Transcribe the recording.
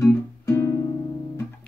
(no speech)